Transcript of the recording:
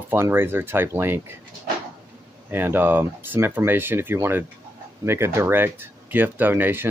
Fundraiser type link and some information if you want to make a direct gift donation.